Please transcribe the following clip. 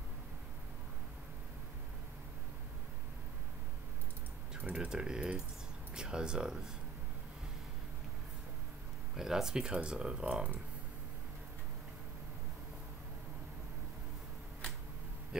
238 because of, wait, that's because of, yeah.